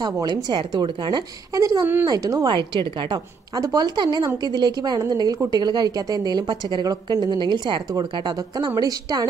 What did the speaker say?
സവോളയും ചേർത്ത് കൊടുക്കുകയാണ്. എന്നിട്ട് നന്നായിട്ടൊന്ന് വഴറ്റിയെടുക്കുക കേട്ടോ. അതുപോലെ തന്നെ നമുക്ക് ഇതിലേക്ക് വേണമെന്നുണ്ടെങ്കിൽ കുട്ടികൾ കഴിക്കാത്ത എന്തെങ്കിലും പച്ചക്കറികളൊക്കെ ഉണ്ടെന്നുണ്ടെങ്കിൽ ചേർത്ത് കൊടുക്കാം കേട്ടോ. അതൊക്കെ നമ്മുടെ ഇഷ്ടമാണ്.